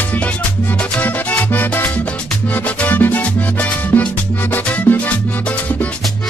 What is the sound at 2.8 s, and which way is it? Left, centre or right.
Music, left.